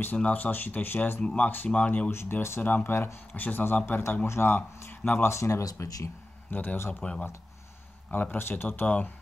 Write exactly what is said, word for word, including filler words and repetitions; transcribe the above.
Jsem napsal štítek šest, maximálně už deset ampérů a šestnáct ampérů, tak možná na vlastní nebezpečí do toho zapojovat. Ale prostě toto.